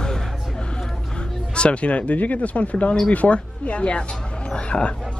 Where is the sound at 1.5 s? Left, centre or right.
Left.